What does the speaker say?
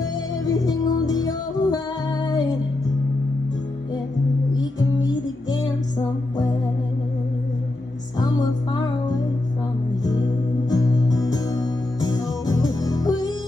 Everything will be alright. Yeah, we can meet again somewhere, somewhere far away from here. Oh, we.